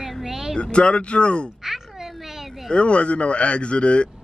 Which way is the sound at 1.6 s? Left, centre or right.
Centre.